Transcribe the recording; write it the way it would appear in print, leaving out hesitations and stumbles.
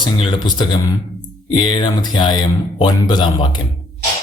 പുസ്തകം 7-ാം അധ്യായം 9-ാം വാക്യം.